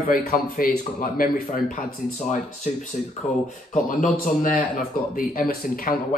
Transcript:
Very comfy. It's got like memory foam pads inside. Super, super cool. Got my nods on there, and I've got the Emerson counterweight.